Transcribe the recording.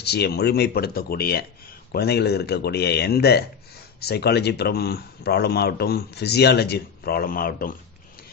முழுமைப்படுத்தக்கூடிய குழந்தைகளுக்கு இருக்கக்கூடிய எந்த சைக்காலஜி ப்ராப்ளம் ஆகட்டும், ஃபிசியாலஜி ப்ராப்ளம் ஆகட்டும்.